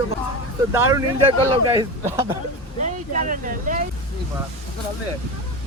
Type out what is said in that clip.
তো দারুণ এনজয় করলাম গাইস।